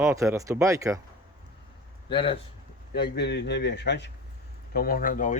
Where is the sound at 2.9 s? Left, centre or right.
Left.